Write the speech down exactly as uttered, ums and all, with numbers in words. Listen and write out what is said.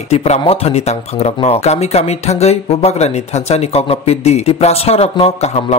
Tipra Mothani tangphangrokno kami kami thangwi Bubagrani thansani kokno pirdi Tiprasarokno kaham.